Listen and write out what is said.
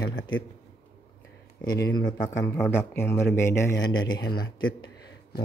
Hematit. Ini merupakan produk yang berbeda ya dari hematit.